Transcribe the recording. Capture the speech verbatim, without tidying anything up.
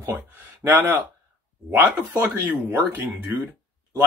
Point. Now, now, why the fuck are you working, dude?